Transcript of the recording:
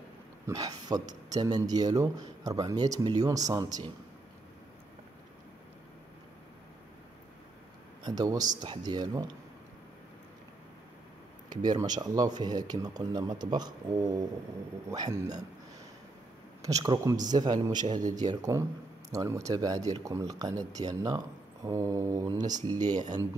محفظ، الثمن ديالو 400 مليون سنتيم. هذا هو السطح ديالو، كبير ما شاء الله، وفيه كما قلنا مطبخ وحمام. كنشكركم بزاف على المشاهدة ديالكم وعلى المتابعة ديالكم للقناة ديالنا، والناس اللي عندنا.